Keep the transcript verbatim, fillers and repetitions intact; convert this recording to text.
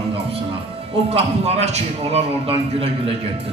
Qapısına. O qapılara ki, onlar oradan gülə-gülə getdilər.